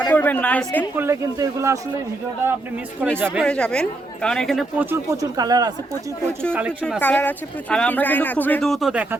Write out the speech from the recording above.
করবেন না, স্কিপ করলে কিন্তু এগুলো আসলে ভিডিওটা আপনি মিস করে যাবেন। মিস করে যাবেন। কারণ এখানে প্রচুর প্রচুর কালার আছে, প্রচুর প্রচুর কালেকশন আছে। কালার আছে, প্রচুর আর আমরা কিন্তু খুবই দ্রুত দেখাচ্ছি।